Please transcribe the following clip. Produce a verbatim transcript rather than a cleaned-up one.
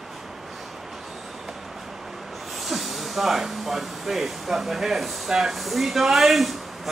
To the side, punch the face, cut the hand, stab three times.